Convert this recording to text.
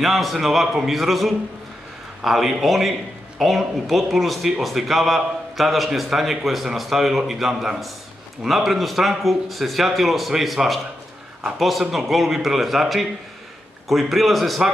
Izvinjavam se na ovakvom izrazu, ali on u potpunosti oslikava tadašnje stanje koje se nastavilo i dan danas. U Naprednu stranku se sjatilo sve i svašta, a posebno golubi preletači koji prilaze svakom.